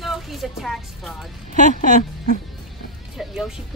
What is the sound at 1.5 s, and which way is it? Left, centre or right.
Speech, left.